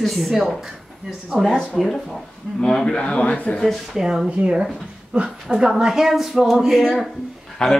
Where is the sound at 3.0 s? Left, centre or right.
Left.